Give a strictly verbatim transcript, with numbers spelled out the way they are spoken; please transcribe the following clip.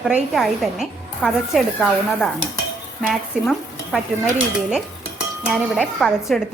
Separate ആയി തന്നെ പതച്ചെടുക്കാവുന്നതാണ്. Maximum പറ്റുന്ന രീതിയിൽ ഞാനിവിടെ പതച്ചെടുത്ത്.